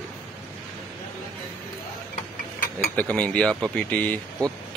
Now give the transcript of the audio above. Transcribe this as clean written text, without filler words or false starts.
ඒත් එක්කම ඉන්දියාප්ප පිටි, කොත්තු.